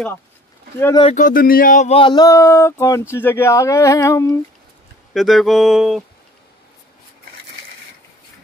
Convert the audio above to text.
ये देखो दुनिया वालों, कौन सी जगह आ गए हैं हम, ये देखो।